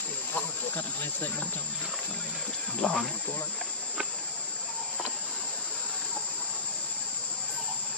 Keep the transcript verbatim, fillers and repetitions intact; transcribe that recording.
កាត់កន្លែងស្រែកមកចង់ ល្អ។